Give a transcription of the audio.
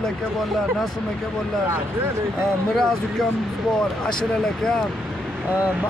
Aka borlar, Nasim aka borlar, Miraz ukam bor, Ashral akam.